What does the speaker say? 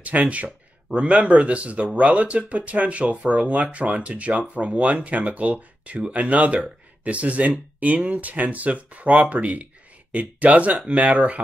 Potential. Remember, this is the relative potential for an electron to jump from one chemical to another. This is an intensive property. It doesn't matter how